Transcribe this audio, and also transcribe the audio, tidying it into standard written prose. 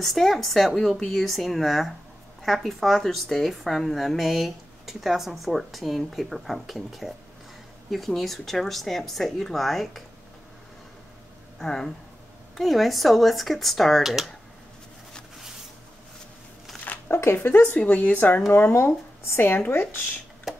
The stamp set, we will be using the Happy Father's Day from the May 2014 Paper Pumpkin Kit. You can use whichever stamp set you'd like. Anyway, so let's get started. Okay, for this we will use our normal sandwich.